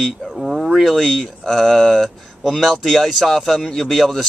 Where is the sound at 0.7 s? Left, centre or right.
Centre.